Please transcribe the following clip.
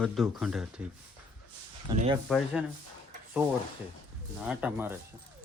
બધું ખંડેર થઈ ગયું. અને એક ભાઈ છે ને સોર છે અને આટા મારે છે.